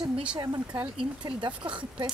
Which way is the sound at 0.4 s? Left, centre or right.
Right.